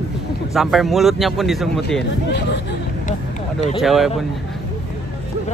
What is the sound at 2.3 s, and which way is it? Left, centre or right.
Speech, left.